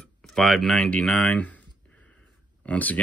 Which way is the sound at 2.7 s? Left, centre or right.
Centre.